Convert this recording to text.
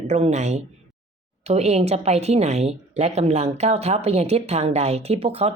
ตรงไหน ตัวเองจะไปที่ไหน และกำลังก้าวเท้าไปยังทิศทางใดที่พวกเขา